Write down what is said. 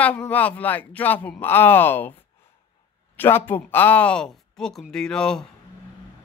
Drop him off, like, drop him off. Drop him off. Book him, Dino.